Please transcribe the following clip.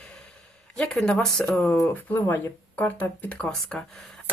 Як він на вас впливає? Карта підказка.